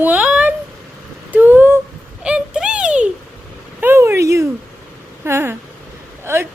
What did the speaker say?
One, two, and three. How are you? Huh?